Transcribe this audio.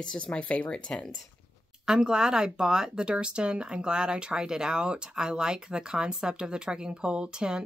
It's just my favorite tent. I'm glad I bought the Durston. I'm glad I tried it out. I like the concept of the trekking pole tent.